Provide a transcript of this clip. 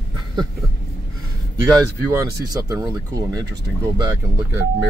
You guys, if you want to see something really cool and interesting, go back and look at